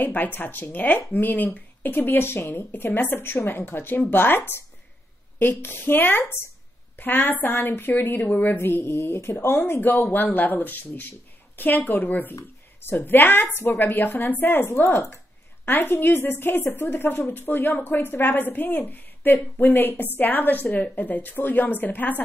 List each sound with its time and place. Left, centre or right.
0.0 s a woman's voice: left